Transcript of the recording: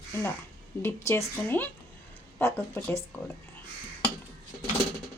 ఇలా డిప్ చేసుకుని పక్కకు పెట్టేసుకోవడం.